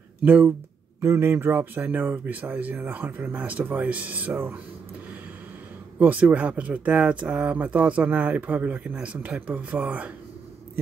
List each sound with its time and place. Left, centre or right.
0.2 s speech: right
1.0 s speech: right
5.9 s speech: centre